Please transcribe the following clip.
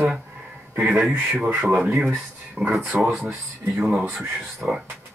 Передающего шаловливость, грациозность юного существа.